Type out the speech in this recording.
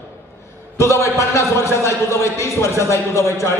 तुझं वय 50 वर्षाचं आहे, तुझं वय 30 वर्षाचं आहे, तुझं वय 40.